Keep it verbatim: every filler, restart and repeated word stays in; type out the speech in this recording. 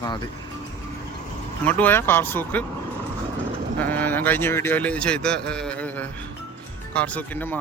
മതി. അങ്ങോട്ട് പോയാൽ കാർസൂക്ക്. ഞാൻ കഴിഞ്ഞ വീഡിയോയിൽ ചെയ്ത കാർസൂക്കിന്റെ.